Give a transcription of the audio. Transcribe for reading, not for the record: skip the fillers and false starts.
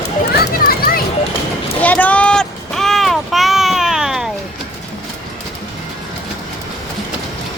อย่าโดด อ้าว ไป